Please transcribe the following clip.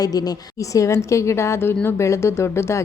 ಇದ್ದೀನಿ. ಈ ಸೇವಂತಿಗೆ ಗಿಡ ಅದು ಇನ್ನೂ ಬೆಳೆದು ದೊಡ್ಡದಾಗಿ.